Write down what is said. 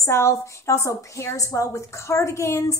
It also pairs well with cardigans.